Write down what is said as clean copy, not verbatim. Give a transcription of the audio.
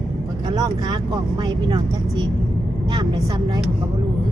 ข้อยก็ลองขากล้องใหม่พี่น้องจักสิงามได้ซ้ำใดข้อยก็บ่รู้คือ